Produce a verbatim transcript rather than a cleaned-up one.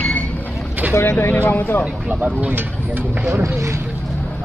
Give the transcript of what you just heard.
Betul yang tu ini bang, betul. Kelab baru ni.